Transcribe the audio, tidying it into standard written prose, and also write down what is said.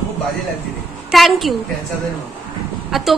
খুব বাজে লাগছে। Thank you. আর তো।